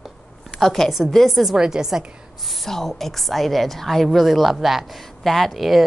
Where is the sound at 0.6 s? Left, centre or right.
Centre.